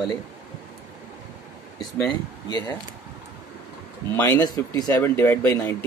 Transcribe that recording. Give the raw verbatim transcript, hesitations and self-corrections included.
वाले इसमें ये है minus fifty seven divide by ninety.